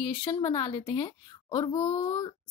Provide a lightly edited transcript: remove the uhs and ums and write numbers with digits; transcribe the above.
बना लेते हैं और वो।